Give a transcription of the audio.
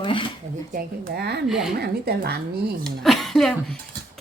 ก็ดีใจคือกันเลี้ยงมามีแต่หลานนี่ล่ะ เรื่อง